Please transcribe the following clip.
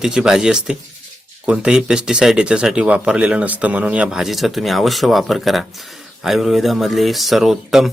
तिची भाजी असते. कोणतंही पेस्टिसाईड याच्यासाठी वापरलेलं नसतं, म्हणून या भाजीचा तुम्ही अवश्य वापर करा. आयुर्वेदामधले सर्वोत्तम.